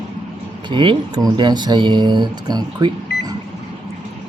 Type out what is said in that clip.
Okey, kemudian saya tekan quit.